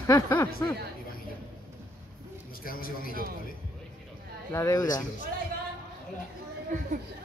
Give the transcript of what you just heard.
Iván y yo. Nos quedamos Iván y yo, ¿vale? La deuda. Hola, Iván.